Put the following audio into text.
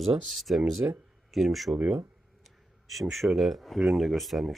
Sistemimize girmiş oluyor. Şimdi şöyle ürünü de göstermek.